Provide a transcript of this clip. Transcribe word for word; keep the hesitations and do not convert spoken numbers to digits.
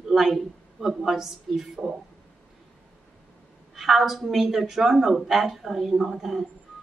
Like what was before. How to make the journal better and all that.